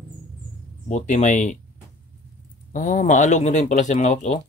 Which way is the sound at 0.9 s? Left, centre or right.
Left.